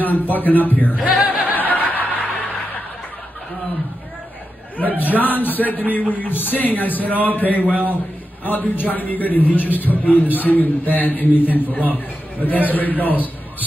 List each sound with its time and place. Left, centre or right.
0.0 s a man's voice: left
1.4 s snicker: left
4.7 s a man's voice: left